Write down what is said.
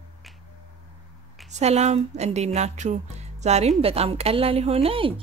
ሰላም፣ እንዴት ናችሁ? ዛሬም በጣም ቀላል የሆነ